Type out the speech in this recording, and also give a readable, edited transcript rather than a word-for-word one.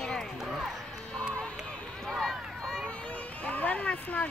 There's one more small.